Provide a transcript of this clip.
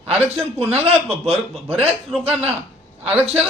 आरक्षण कोणाला बऱ्याच लोकांना आरक्षण.